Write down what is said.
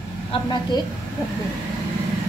अपना केक रख देंगे।